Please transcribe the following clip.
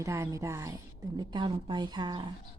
ไม่ได้ไม่ได้ เติมเลข9ลงไปค่ะ